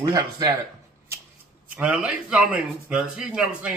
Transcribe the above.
We had a salad. And a lady told me that she's never seen.